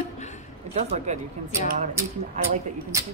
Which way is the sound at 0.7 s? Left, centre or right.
Right.